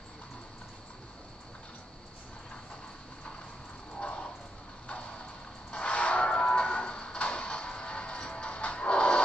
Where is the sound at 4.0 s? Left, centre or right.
Left.